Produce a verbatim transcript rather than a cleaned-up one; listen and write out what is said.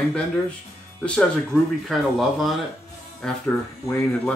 Mindbenders. This has a groovy kind of love on it after Wayne had left.